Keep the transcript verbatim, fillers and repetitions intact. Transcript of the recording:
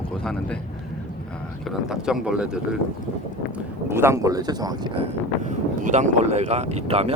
먹고 사는데, 아, 그런 딱정벌레들을, 무당벌레죠 정확히. 예. 무당벌레가 있다면.